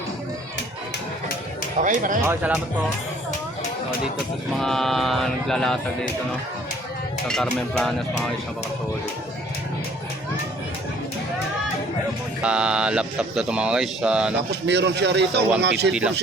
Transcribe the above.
Okay, pare. Okay, salamat po. So, dito sa mga naglalatag dito, no? Sa Carmen Planas, mga guys, napakasulit. Laptop na to mga guys, sa ano? Tapos meron siya rito, So, 150 mga cellphone lang.